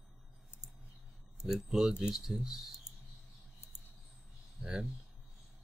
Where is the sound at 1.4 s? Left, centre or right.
Centre.